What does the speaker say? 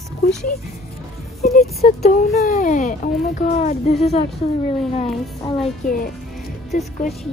Squishy. And it's a donut. Oh my god, this is actually really nice. I like it. It's a squishy.